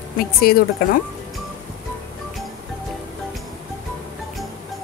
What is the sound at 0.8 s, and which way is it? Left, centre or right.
Speech, left.